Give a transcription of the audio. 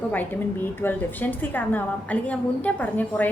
Vitamin B12 deficiency കാരണമാവാം, അല്ലെങ്കിൽ ഞാൻ മുന്നേ പറഞ്ഞ കുറേ